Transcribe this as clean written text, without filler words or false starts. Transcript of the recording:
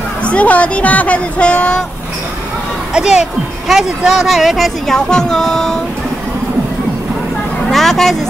失火的地方要开始吹哦，而且开始之后它也会开始摇晃哦，然后开始。